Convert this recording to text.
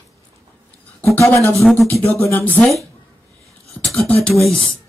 Kukawa na vurugu kidogo na mzee, tukapart ways.